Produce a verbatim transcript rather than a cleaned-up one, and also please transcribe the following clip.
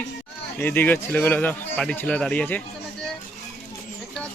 এইদিকে ছেলেগুলো সব পার্টির ছেলে দাঁড়িয়ে আছে।